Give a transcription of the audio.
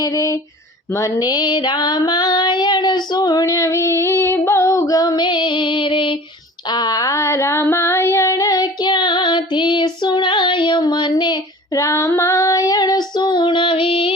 રે. મને રામાયણ સુણવી બહુ ગમે રે. આ રામાયણ ક્યાંથી સુણાય? મને રામાયણ સુણવી.